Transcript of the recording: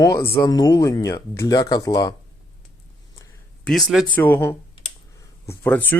Занулення для котла. Після цього в працюючому